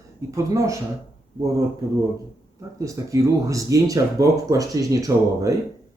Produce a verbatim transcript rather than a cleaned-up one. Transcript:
I podnoszę głowę od podłogi. Tak? To jest taki ruch zgięcia w bok w płaszczyźnie czołowej.